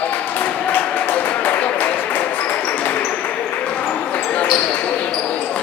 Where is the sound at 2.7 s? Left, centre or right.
Left.